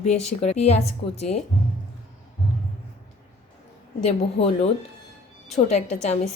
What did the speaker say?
বেশি করে পেঁয়াজ কুচি, দেব হলুদ, ছোট একটা চামচ।